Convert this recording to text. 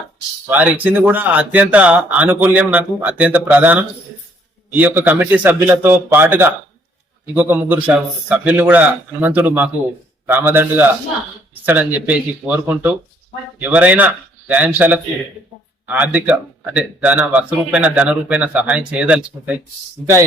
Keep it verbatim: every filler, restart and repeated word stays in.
వారు ఇచ్చింది కూడా అత్యంత ఆనుకూల్యం, నాకు అత్యంత ప్రధానం. ఈ యొక్క కమిటీ సభ్యులతో పాటుగా ఇంకొక ముగ్గురు స- సభ్యుల్ని కూడా హనుమంతుడు మాకు రామదండుగా ఇస్తాడని చెప్పేసి కోరుకుంటూ, ఎవరైనా వ్యాయామశాలకు ఆర్థిక అంటే ధన వస్తు రూపేణ, ధన రూపేణ సహాయం చేయదలుచుకుంటే ఇంకా.